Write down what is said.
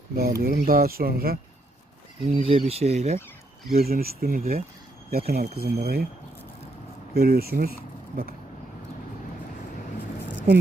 Bağlıyorum. Daha sonra ince bir şeyle gözün üstünü de yakın al kızım orayı. Görüyorsunuz. Bakın.